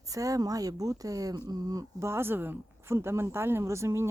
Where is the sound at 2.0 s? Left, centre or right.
Right.